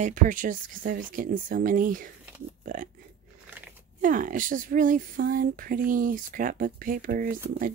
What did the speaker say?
I purchased because I was getting so many. But yeah, it's just really fun, pretty scrapbook papers and